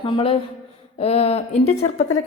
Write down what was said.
നമ്മൾ എന്റെ ചെറുപ്പത്തിലൊക്കെ.